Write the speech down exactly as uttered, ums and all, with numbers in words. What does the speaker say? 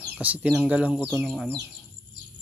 Kasi tinanggalan ko to ng ano.